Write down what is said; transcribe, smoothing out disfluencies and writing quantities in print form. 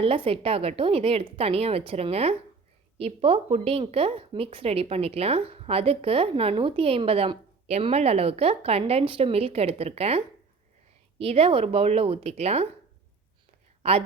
நல்லா செட் ஆகட்டும். இதை எடுத்து தனியாக வச்சுருங்க. இப்போது புட்டிங்க்கு மிக்ஸ் ரெடி பண்ணிக்கலாம். அதுக்கு நான் 150 ml அளவுக்கு கண்டென்ஸ்டு மில்க் எடுத்திருக்கேன். இதை ஒரு பவுலில் ஊற்றிக்கலாம்.